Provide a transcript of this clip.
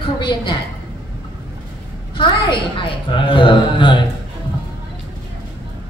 KoreaNet. Hi. Hi. Hi. Hi.